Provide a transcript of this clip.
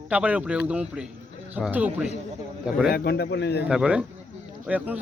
টাওয়ারের উপরে, একদম উপরে, সব থেকে উপরে। তারপরে? 1 ঘন্টা পর নেমে যাবে। তারপরে? ওই এখন।